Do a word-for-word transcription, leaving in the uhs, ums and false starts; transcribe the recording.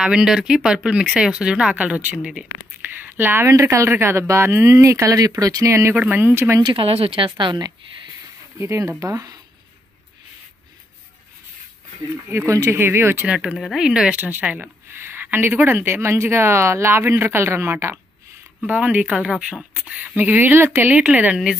లావెండర్కి purple mix అయ్యి వస్తుంది చూడండి, ఆ కలర్ వచ్చింది. ఇది లావెండర్ కలర్ కాదబ్బా, అన్ని కలర్ ఇప్పుడు వచ్చినాయి అన్నీ కూడా మంచి మంచి కలర్స్ వచ్చేస్తూ ఉన్నాయి. ఇదేందబ్బా, ఇది కొంచెం హెవీ వచ్చినట్టుంది కదా, Indo western style. And ఇది కూడా అంతే, మంచిగా లావెండర్ కలర్ అనమాట. బాగుంది ఈ కలర్ ఆప్షన్. మీకు వీడియోలో తెలియట్లేదండి.